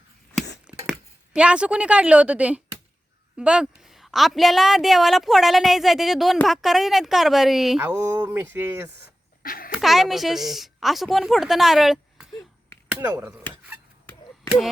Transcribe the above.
हे असं कोणी काढलं होतं ते? बघ, आपल्याला देवाला फोडायला न्यायचं आहे, त्याचे दोन भाग करायचे नाहीत कारभारी. अहो मिसेस. काय मिसेस, असं कोण फोडतं नारळ? नवरा तुझा.